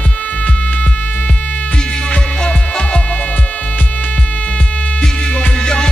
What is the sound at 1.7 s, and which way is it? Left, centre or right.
Music, centre.